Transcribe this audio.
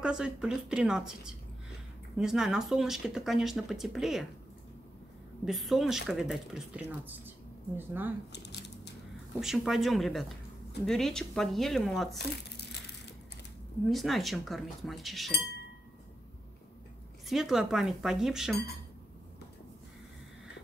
Показывает плюс 13. Не знаю, на солнышке-то, конечно, потеплее. Без солнышка, видать, плюс 13. Не знаю. В общем, пойдем, ребят. Бюречек подъели, молодцы. Не знаю, чем кормить мальчишей. Светлая память погибшим.